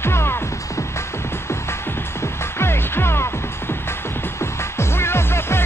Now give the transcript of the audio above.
Drum. Bass drum. We love the bass.